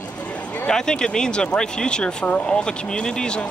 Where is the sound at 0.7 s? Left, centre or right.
Centre.